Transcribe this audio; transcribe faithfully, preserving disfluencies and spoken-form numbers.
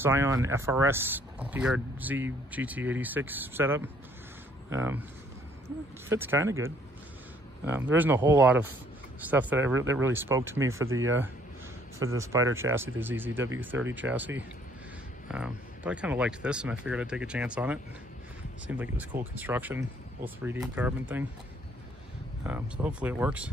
Scion F R S B R Z G T eighty-six setup. Um, it fits kind of good. Um, there isn't a whole lot of stuff that I re that really spoke to me for the uh, for the Spider chassis, the Z Z W thirty chassis. Um, but I kind of liked this, and I figured I'd take a chance on it. Seemed like it was cool construction, little three D carbon thing. Um, so hopefully it works.